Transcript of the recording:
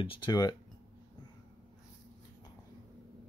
To it.